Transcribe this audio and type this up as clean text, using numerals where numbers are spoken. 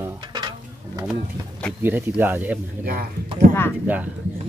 Món thịt vịt hay thịt gà cho em? Gà. Thịt gà.